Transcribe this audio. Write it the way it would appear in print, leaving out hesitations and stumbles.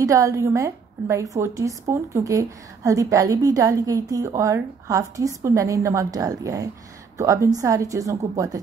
डाल रही हूँ मैं 1/4 टीस्पून, क्योंकि हल्दी पहले भी डाली गई थी, और हाफ टी स्पून मैंने नमक डाल दिया है। तो अब इन सारी चीज़ों को बहुत।